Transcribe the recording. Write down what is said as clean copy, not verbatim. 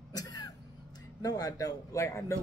No, I don't. Like, I know.